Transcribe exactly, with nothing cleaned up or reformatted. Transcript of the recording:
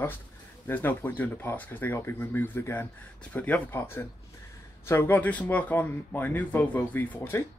There's no point doing the parts because they got to be removed again to put the other parts in. So we've got to do some work on my new Volvo V forty.